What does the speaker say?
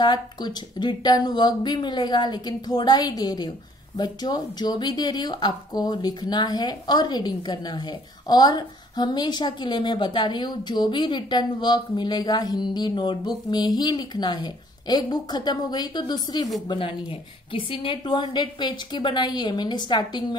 कुछ written work भी मिलेगा, लेकिन थोड़ा ही दे रही हूँ बच्चों। जो भी दे रही हूँ आपको लिखना है और रीडिंग करना है। और हमेशा के लिए मैं बता रही हूँ, जो भी रिटर्न वर्क मिलेगा हिंदी नोटबुक में ही लिखना है। एक बुक खत्म हो गई तो दूसरी बुक बनानी है। किसी ने 200 पेज की बनाई है, मैंने स्टार्टिंग में।